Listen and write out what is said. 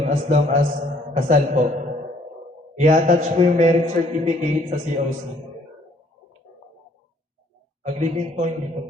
As long as kasal po. I-attach po yung marriage certificate sa COC. Pag live-in po, hindi po.